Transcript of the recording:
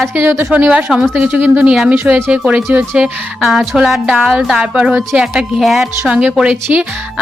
আজকে যেহেতু শনিবার, সমস্ত কিছু কিন্তু নিরামিষ হয়েছে। করেছি হচ্ছে ছোলার ডাল, তারপর হচ্ছে একটা ঘ্যাট সঙ্গে করেছি।